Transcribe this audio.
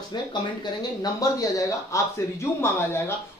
में कमेंट करेंगे, नंबर दिया जाएगा, आपसे रिज्यूम मांगा जाएगा।